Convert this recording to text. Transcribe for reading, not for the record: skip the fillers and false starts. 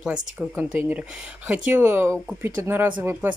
Пластиковые контейнеры. Хотела купить одноразовые пластиковые.